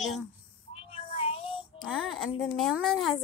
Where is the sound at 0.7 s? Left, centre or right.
Left.